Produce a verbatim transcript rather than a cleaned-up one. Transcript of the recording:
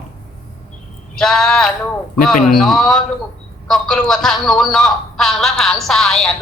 จ้าลูก ไม่เป็น ก็เนาะลูกก็กลัวทางนู้นเนาะทางละหารทรายอ่ะ